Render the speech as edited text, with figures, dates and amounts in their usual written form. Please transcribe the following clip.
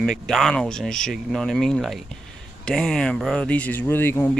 McDonald's and shit, you know what I mean? Like, damn, bro, these is really gonna be.